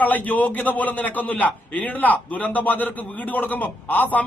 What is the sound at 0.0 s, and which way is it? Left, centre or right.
A man's voice, left.